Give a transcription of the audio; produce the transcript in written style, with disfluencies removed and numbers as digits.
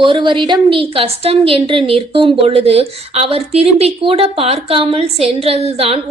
ஒருவரிடம் நீ கஷ்டம் என்று நிற்கும் பொழுது அவர் திரும்பி கூட பார்க்காமல் சென்றதுதான்.